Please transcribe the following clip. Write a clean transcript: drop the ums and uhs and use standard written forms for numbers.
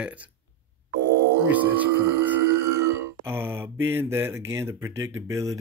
At research points. Being that, again, the predictability.